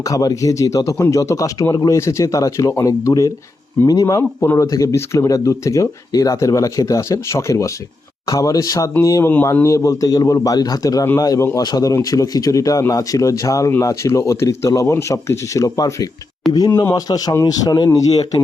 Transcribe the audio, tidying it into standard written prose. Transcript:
খাবার খেয়েছি ততক্ষণ যত কাস্টমারগুলো এসেছে তারা ছিল অনেক দূরের, মিনিমাম 15 থেকে 20 কিলোমিটার দূর থেকেও এই রাতের বেলা খেতে আসেন শখের বসে। খাবারের স্বাদ নিয়ে এবং মান নিয়ে বলতে গেলে বল বাড়ির হাতের রান্না এবং অসাধারণ ছিল খিচুড়িটা, না ছিল ঝাল, না ছিল অতিরিক্ত লবণ, সব কিছু ছিল পারফেক্ট। বিভিন্ন মশলার সংমিশ্রণে নিজে একটি।